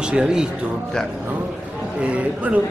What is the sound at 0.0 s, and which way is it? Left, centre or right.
Speech, centre.